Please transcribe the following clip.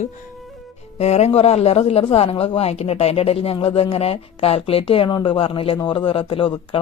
വേറെയും കുറേ അല്ലറ ചില്ലറ സാധനങ്ങളൊക്കെ വാങ്ങിക്കുന്നുണ്ട്. അതിന്റെ ഇടയിൽ ഞങ്ങളിതങ്ങനെ കാൽക്കുലേറ്റ് ചെയ്യണോണ്ട് പറഞ്ഞില്ലേ 100 ദിർഹത്തിൽ ഒതുക്കണം.